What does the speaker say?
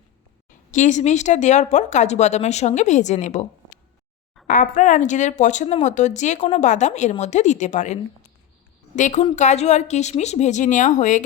কিশমিশটা দেওয়ার পর কাজু বাদামের সঙ্গে ভেজে নেব। আপনারা নিজেদের পছন্দ মতো যে কোনো বাদাম এর মধ্যে দিতে পারেন। দেখুন, কাজু আর কিশমিশ ভেজে নেওয়া হয়ে।